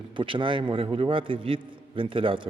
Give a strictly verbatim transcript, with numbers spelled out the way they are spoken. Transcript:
Починаємо регулювати від вентилятора.